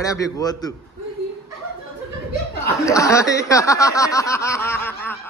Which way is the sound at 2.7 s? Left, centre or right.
Centre.